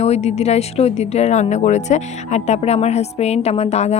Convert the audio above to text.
ওই দিদিরা এসেছিলো, ওই দিদিরা রান্না করেছে। আর তারপরে আমার হাজব্যান্ড, আমার দাদা।